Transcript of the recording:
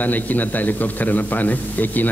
Εκείνα τα ελικόπτερα να πάνε, εκείνα.